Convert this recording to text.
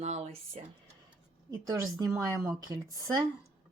І тож знімаємо кільце.